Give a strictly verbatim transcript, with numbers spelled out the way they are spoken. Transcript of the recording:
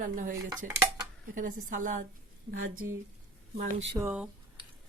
রান্না হয়ে গেছে। এখানে আছে সালাদ, ভাজি, মাংস।